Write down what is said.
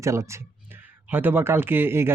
চালাচ্ছে। হয়তোবা কালকে এই গাড়ি।